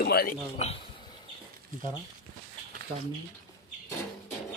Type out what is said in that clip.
দাঁড়া, চাপ নিয়ে।